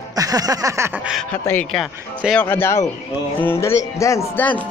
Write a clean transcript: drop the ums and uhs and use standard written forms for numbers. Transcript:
Hatay ka. Sayaw ka daw. Oo. Dali, dance, dance.